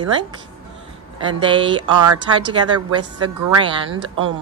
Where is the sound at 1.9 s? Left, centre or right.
Right.